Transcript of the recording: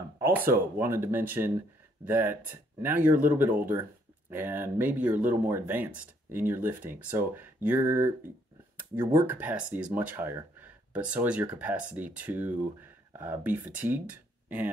Also wanted to mention that now you're a little bit older and maybe you're a little more advanced in your lifting. So your work capacity is much higher, but so is your capacity to be fatigued.